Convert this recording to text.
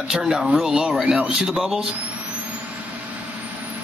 Turned down real low right now. See the bubbles?